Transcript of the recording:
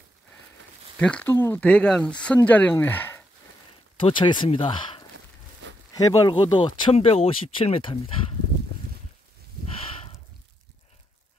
백두대간 선자령에 도착했습니다. 해발고도 1157m입니다.